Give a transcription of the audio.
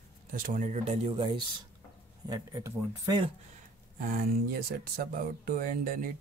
Just wanted to tell you guys that it won't fail. And yes, it's about to end any